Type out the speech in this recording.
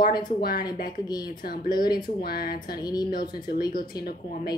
Water into wine and back again, turn blood into wine, turn any metal into legal tender coin, make.